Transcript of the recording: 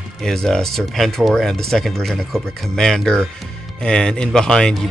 is Serpentor and the second version of Cobra Commander. And in behind, you've